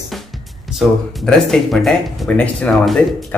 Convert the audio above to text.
So dress change பண்ணிட்டேன். இப்போ next நான் வந்து